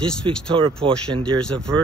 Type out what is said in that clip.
This week's Torah portion, there's a verse.